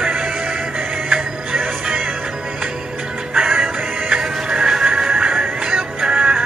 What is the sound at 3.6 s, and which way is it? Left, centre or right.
Music, centre.